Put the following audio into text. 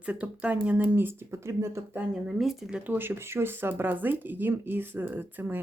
Це топтання на місці. Потрібне топтання на місці для того, щоб щось сообразити їм із цими.